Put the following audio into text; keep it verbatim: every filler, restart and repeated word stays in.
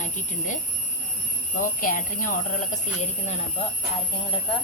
മാറ്റിയിട്ടുണ്ട്. അപ്പോൾ കാറ്ററിംഗ് ഓർഡറുകളൊക്കെ സ്വീകരിക്കുന്നതാണ്. അപ്പോൾ ആർക്കെങ്കിലുമൊക്കെ.